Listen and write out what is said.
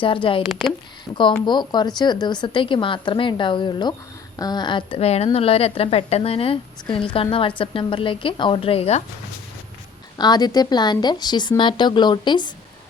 Charge ആയിരിക്കും. Combo കുറച്ച് ദിവസത്തേക്ക് മാത്രമേ ഉണ്ടാവുകയുള്ളൂ. വേണമെന്നുള്ളവർ എത്രയും പെട്ടെന്ന് തന്നെ സ്ക്രീനിൽ കാണുന്ന വാട്സപ്പ് നമ്പറിലേക്ക് ഓർഡർ ചെയ്യുക. ആദ്യത്തെ പ്ലാന്റ് ഷിസ്മാറ്റോഗ്ലോട്ടിസ്.